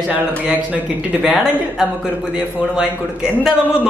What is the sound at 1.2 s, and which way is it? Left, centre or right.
A man's voice, centre.